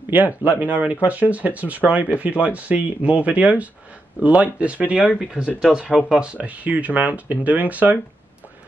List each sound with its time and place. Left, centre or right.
0.4 s speech: right